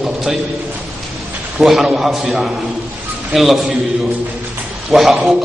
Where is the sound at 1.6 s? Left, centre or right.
Centre.